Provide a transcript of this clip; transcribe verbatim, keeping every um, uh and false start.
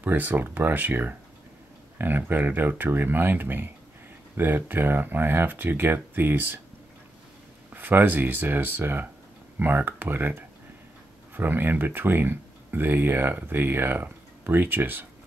bristled brush here, and I've got it out to remind me that uh, I have to get these fuzzies, as uh, Mark put it, from in between the, uh, the uh, breeches.